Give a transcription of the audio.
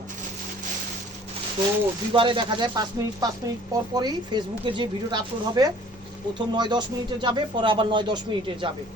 তো দুইবারে দেখা যায় 5 মিনিট 5 মিনিট পর পরই ফেসবুকে যে ভিডিওটা আপলোড হবে, প্রথম 9-10 মিনিটে যাবে, পরে আবার 9-10 মিনিটে যাবে।